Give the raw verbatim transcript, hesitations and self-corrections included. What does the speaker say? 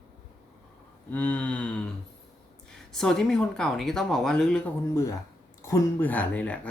อืม โสดที่มีคนเก่านี่ก็ต้องบอกว่าลึกๆกับคุณเบื่อ คุณเบื่อเลยแหละ